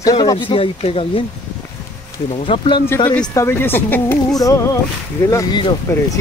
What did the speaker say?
A ver si ahí pega bien. Le vamos a plantar esta bellezura. Mírenla.